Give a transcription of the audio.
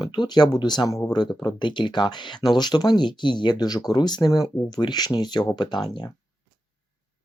Тут я буду саме говорити про декілька налаштувань, які є дуже корисними у вирішенні цього питання.